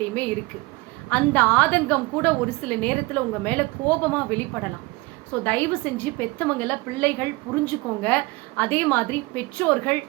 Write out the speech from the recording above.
இருக்கு. அந்த ஆதங்கம் கூட ஒரு சில நேரத்தில் உங்க மேல கோபமா வெளிப்படலாம். ஸோ தயவு செஞ்சு பெத்தவங்களை பிள்ளைகள் புரிஞ்சுக்கோங்க. அதே மாதிரி பெற்றோர்கள்.